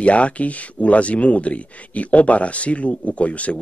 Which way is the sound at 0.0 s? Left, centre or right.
Left.